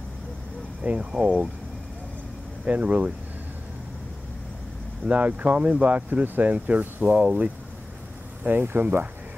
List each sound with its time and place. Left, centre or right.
0.8 s speech: right
2.6 s speech: right
5.0 s speech: right
7.1 s speech: right
8.5 s speech: right